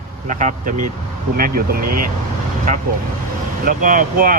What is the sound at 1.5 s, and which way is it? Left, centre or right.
Speech, right.